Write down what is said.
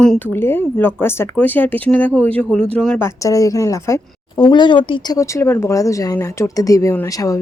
তুলে ব্লগ করা স্টার্ট করেছি। আর পেছনে দেখো ওই যে হলুদ রঙের বাচ্চারা যেখানে লাফায়, ওগুলো চড়তে ইচ্ছা করছিলো, এবার বলা তো যায় না, চড়তে দেবেও না স্বাভাবিক।